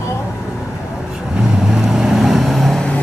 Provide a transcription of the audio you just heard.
(no speech)